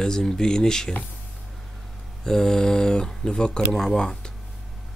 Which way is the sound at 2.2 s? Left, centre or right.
Centre.